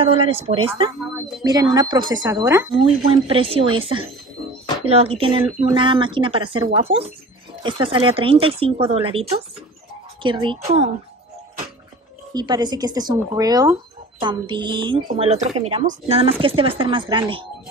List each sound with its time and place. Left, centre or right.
0.0 s speech: centre
12.4 s speech: centre